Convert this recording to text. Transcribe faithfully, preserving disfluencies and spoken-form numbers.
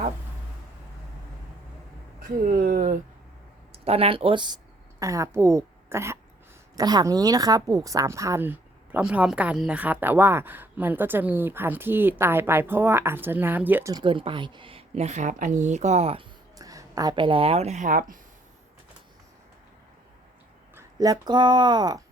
คือ ตอนนั้นโอ๊ตอ่าปลูกกระถ กระถางนี้นะคะ ปลูก สามพัน พร้อมๆกันนะคะ แต่ว่ามันก็จะมีพันธุ์ที่ตายไปเพราะว่าอาจจะน้ำเยอะจนเกินไปนะครับ อันนี้ก็ ตายไปแล้วนะครับ แล้วก็